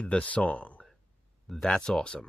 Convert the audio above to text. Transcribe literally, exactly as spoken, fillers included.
The song. That's awesome.